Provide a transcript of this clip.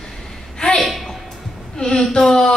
はい。